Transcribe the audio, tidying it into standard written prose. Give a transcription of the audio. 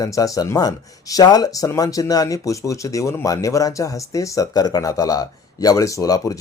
त्यांचा सन्मान शाल, सन्मानचिन्ह आणि पुष्पगुच्छ देऊन मान्यवरांच्या हस्ते सत्कार करण्यात आला. यावेळी सोलापूर.